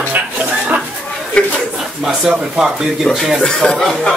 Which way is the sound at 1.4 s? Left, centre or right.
Left.